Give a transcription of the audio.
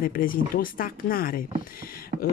Reprezintă o stagnare.